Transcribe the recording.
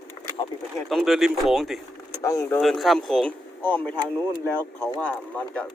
เขาปิดประเทศ ต้องเดินริมโขงติ ต้องเดิน เดินข้ามโขง อ้อมไปทางนู้นแล้วเขาว่ามันจะ